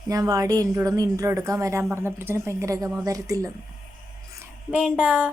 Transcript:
ഞാൻ വാടി എന്റെ കൂടെ ഒന്ന് ഇൻട്രോ എടുക്കാൻ വരാൻ പറഞ്ഞപ്പോഴത്തേനും ഭയങ്കര ഗമ, വരത്തില്ലെന്ന്. വേണ്ട.